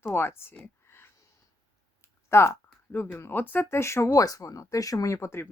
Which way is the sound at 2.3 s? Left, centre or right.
Left.